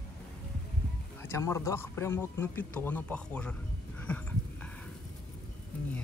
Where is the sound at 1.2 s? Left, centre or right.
Centre.